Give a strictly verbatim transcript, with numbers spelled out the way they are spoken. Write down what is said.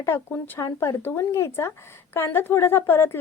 टाकून छान परतवून घ्यायचा. कांदा थोडासा परतला.